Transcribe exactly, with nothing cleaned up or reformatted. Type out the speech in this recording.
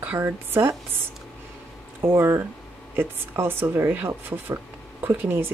card sets, or it's also very helpful for quick and easy.